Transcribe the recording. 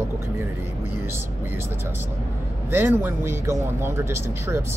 Local community, we use the Tesla. Then when we go on longer distance trips,